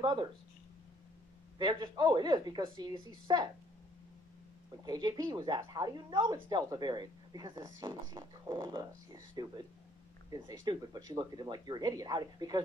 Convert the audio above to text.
Others. They're just, oh, it is because CDC said. When KJP was asked, how do you know it's Delta variant? Because the CDC told us, you stupid. Didn't say stupid, but she looked at him like, you're an idiot. Because